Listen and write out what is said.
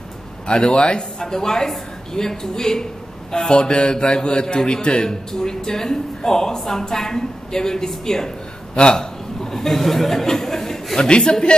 Otherwise? Otherwise, you have to wait for the driver to return. To return, or sometime they will disappear. Ah. Oh, disappear.